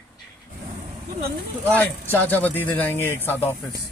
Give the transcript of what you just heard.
तो आज चाचा भतीजे जाएंगे एक साथ ऑफिस।